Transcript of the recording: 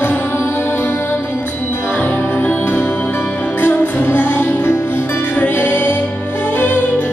Come into my room, comfort like crazy.